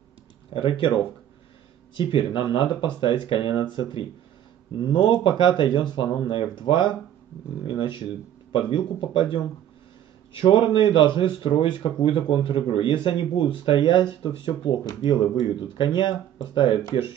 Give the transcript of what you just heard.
Рокировка. Теперь нам надо поставить коня на c3. Но пока отойдем слоном на f2, иначе под вилку попадем. Черные должны строить какую-то контр-игру. Если они будут стоять, то все плохо. Белые выведут коня, поставят пешечку.